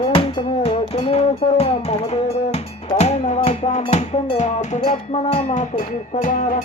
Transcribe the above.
त्वमेव त्वमेव सर्वं मम देव. कायेन वाचा मनसेन्द्रियैर्वा बुद्ध्यात्मना वा प्रकृतिस्वभावात्.